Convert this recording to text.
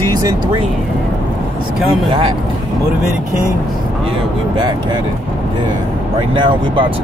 Season 3. It's coming. We back. Motivated Kings. Yeah, we back at it. Yeah. Right now, we about to